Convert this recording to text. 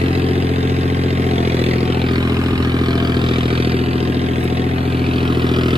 (no speech)